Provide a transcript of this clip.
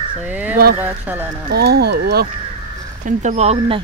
Same ద్రాక్షలానే. ఓ ఎంత బాగున్నాయి.